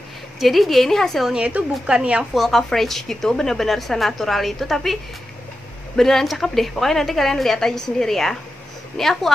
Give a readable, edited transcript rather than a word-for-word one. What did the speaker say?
Jadi dia ini hasilnya itu bukan yang full coverage gitu, bener-bener senatural itu, tapi beneran cakep deh. Pokoknya nanti kalian lihat aja sendiri ya. Ini aku